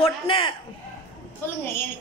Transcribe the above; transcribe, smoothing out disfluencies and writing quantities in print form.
ஒட்டின. சொல்லுங்க.